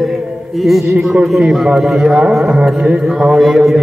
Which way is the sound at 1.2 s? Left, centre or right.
Centre.